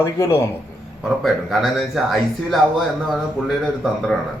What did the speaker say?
സാധിക്കുമല്ലോ നമുക്ക്. ഉറപ്പായിട്ടും. കാരണം എന്താ വെച്ചാൽ ICUലാവുക എന്ന് പറയുന്നത് പുള്ളിയുടെ ഒരു തന്ത്രമാണ്.